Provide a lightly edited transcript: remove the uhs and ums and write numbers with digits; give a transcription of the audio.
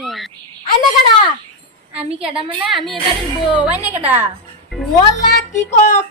আইনা কেডা? আমি কেডা মানে আমি এবারের বউ। আইনা কেডা? ওয়াল্লা কি কো।